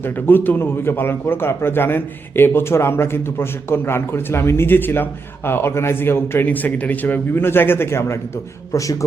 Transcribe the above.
একটা গুরুত্বপূর্ণ ভূমিকা পালন করে। কারণ আপনারা জানেন, এবছর আমরা কিন্তু প্রশিক্ষণ রান করেছিলাম, আমি নিজে ছিলাম অর্গানাইজিং এবং ট্রেনিং সেক্রেটারি হিসেবে। বিভিন্ন জায়গা থেকে আমরা কিন্তু প্রশিক্ষক।